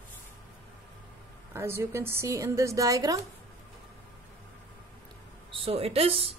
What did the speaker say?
As you can see in this diagram. So it is